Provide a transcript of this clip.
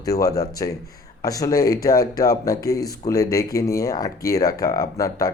হওয়া যাচ্ছে। আসলে এটা একটা আপনাকে স্কুলে ডেকে নিয়ে আটকিয়ে রাখা, আপনার টাকা।